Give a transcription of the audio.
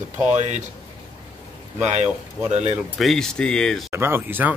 The pied male, what a little beast he is. About, he's out.